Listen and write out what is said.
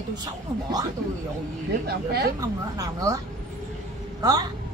Tôi xấu nó bỏ tôi rồi kiếm ông nữa nào nữa. Đó.